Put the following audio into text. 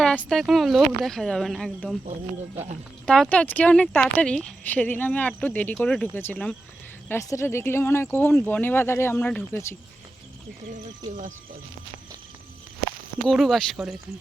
রাস্তায় কোনো লোক দেখা যাবে না একদম। অন্ধকার। তাও তো আজকে অনেক তাড়াতাড়ি, সেদিন আমি আর একটু দেরি করে ঢুকেছিলাম। রাস্তাটা দেখলে মনে হয় কোন বনে বাদারে আমরা ঢুকেছি। এখানে আবার কে বাস করে? গরু বাস করে এখানে।